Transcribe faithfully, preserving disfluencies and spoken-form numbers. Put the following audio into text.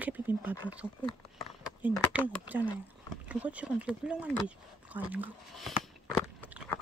비빔밥이었었고 얘는 육개가 없잖아요. 그거 치곤 꽤 훌륭한 리뷰가 아닌가.